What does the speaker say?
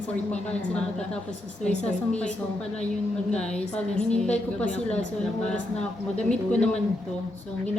Kumakain sila matatapos is So, isasampay ko pala yun, guys. Pag hinintay ko pa sila, so anong oras na ako Damit ko naman to. So, ang